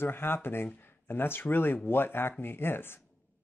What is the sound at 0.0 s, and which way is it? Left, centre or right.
Speech, left.